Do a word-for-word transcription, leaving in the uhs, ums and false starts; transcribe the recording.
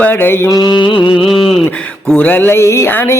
படையும் குரலை அனை.